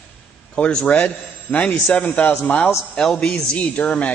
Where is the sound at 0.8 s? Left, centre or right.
Left.